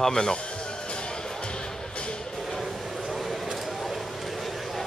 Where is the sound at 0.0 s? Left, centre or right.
Left.